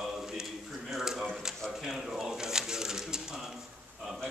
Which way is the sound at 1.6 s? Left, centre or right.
Centre.